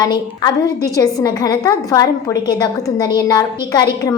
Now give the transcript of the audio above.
అభివృద్ధి చేసిన ఘనత ద్వారంపూడికే దక్కుతుందని అన్నారు. ఈ కార్యక్రమం.